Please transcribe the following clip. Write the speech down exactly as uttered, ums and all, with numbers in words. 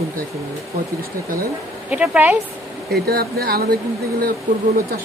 একেবারে পঁয়ত্রিশটা কালার। এটা প্রাইস? এটা আপনি আলাদা কিনতে গেলে পড়বে হলো।